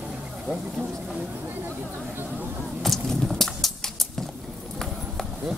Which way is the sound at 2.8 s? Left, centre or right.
Centre.